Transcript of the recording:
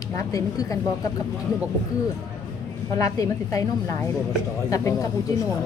ลาเต้มันคือกันบอกกับคาปูชิโน่บอกบ่คือ เพราะลาเต้มันสิใส่นมหลาย ถ้าเป็นคาปูชิโน่